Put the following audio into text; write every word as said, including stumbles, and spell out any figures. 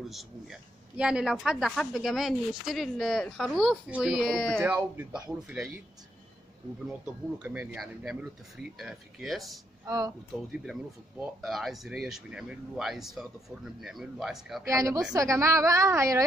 للزبون يعني. يعني لو حد حب كمان يشتري ال- الخروف وي... يشتري الخروف بتاعه بنذبحه له في العيد وبنوضبه له كمان، يعني بنعمله التفريق آه، في اكياس، آه والتوضيب بنعمله في اطباق، آه، عايز ريش بنعمل له، عايز فخده فرن بنعمل له، عايز كباب حله يعني بصوا يا بنعمل له. جماعة بقى هيريحوا.